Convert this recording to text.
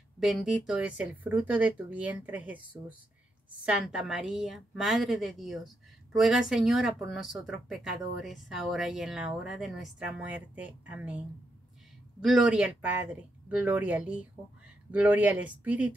Bendito es el fruto de tu vientre, Jesús. Santa María, Madre de Dios, ruega, Señora, por nosotros pecadores, ahora y en la hora de nuestra muerte. Amén. Gloria al Padre, gloria al Hijo, gloria al Espíritu.